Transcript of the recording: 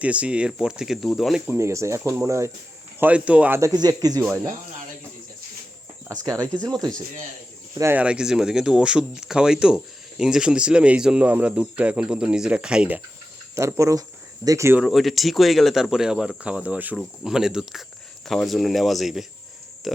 দিয়েছি, এরপর থেকে দুধ অনেক কমে গেছে। এখন মনে হয় হয়তো আধা কেজি 1 কেজি হয় না, আজকে 2.5 কেজির মতো হয়েছে, প্রায় 2.5 কেজির মধ্যে। কিন্তু ওষুধ খাওয়াই তো, ইঞ্জেকশন দিছিলাম, এই জন্য আমরা দুধটা এখন পর্যন্ত নিজেরা খাই না। তারপরেও দেখি ওর ওইটা ঠিক হয়ে গেলে তারপরে আবার খাওয়া দাওয়া শুরু, মানে দুধ খাওয়ার জন্য নেওয়া যাইবে। তো।